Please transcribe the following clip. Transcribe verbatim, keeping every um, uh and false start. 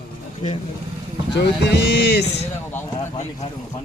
চৌত্রিশ।